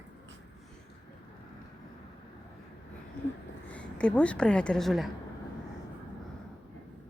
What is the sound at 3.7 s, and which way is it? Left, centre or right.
A woman's voice, centre.